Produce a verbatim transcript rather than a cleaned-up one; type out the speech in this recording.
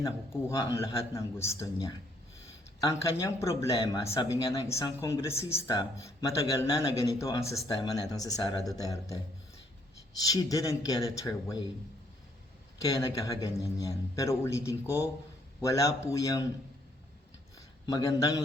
Nakukuha ang lahat ng gusto niya. Ang kanyang problema, sabi nga ng isang kongresista, matagal na na ganito ang sistema nitong si Sara Duterte. She didn't get it her way. Kaya nagkakaganyan yan. Pero ulitin ko, wala po yung magandang.